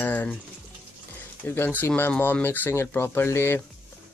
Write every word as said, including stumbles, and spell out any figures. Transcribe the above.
And you can see my mom mixing it properly.